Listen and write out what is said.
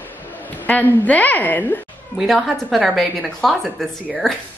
And then we don't have to put our baby in a closet this year.